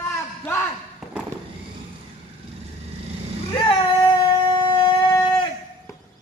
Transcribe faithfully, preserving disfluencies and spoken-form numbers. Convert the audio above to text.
सावधान।